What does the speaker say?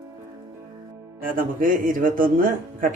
നമുക്ക് 21.